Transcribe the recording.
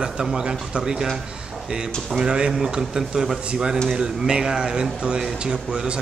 Estamos acá en Costa Rica por primera vez, muy contentos de participar en el mega evento de Chicas Poderosas.